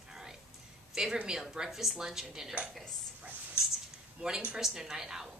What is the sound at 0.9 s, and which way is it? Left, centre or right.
A woman's voice, centre.